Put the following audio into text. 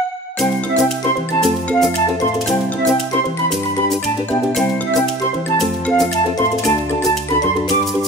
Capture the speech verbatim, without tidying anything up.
(no speech)